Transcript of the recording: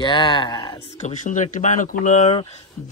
Yes, খুবই সুন্দর একটি বাইনোকুলার।